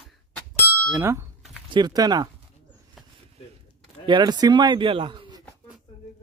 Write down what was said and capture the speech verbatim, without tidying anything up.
ಏನ ಚಿರ್ತೇನಾ? ಎರಡು ಸಿಂಹ ಇದೆಯಲ್ಲ.